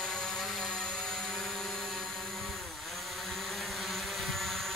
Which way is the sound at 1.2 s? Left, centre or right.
Centre.